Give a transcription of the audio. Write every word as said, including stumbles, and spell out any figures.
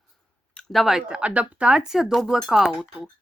Давайте. Адаптація до блекауту.